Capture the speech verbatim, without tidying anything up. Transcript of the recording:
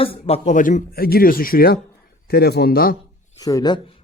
Bak babacım, giriyorsun şuraya. Telefonda şöyle.